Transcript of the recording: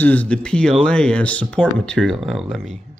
This is the PLA as support material. Oh, let me